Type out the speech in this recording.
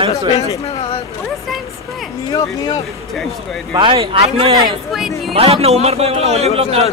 What is Times Square? New York, New York. भाई आपने उमर भाई वाला होली व्लॉग।